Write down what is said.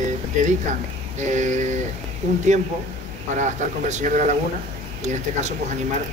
Dedican un tiempo para estar con el Señor de la Laguna y en este caso pues animar.